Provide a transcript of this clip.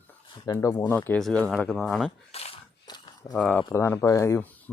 രണ്ടോ മൂന്നോ കേസുകൾ നടക്കുന്നതാണ്. പ്രധാനമായും.